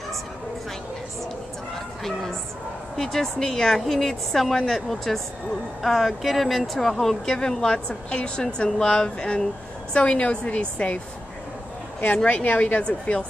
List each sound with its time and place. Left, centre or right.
3.0 s a woman's voice: centre; by 11.0 s left
12.3 s a woman's voice: left